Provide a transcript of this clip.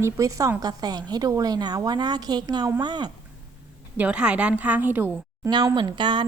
นี่ปุ้ยส่องกระแสงให้ดูเลยนะว่าหน้าเค้กเงามาก เดี๋ยวถ่ายด้านข้างให้ดู เงาเหมือนกัน